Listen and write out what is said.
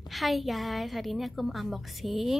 Hai guys, hari ini aku mau unboxing.